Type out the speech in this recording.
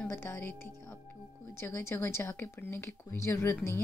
मैं बता रही थी कि आप लोगों को जगह जगह जाके पढ़ने की कोई ज़रूरत नहीं है।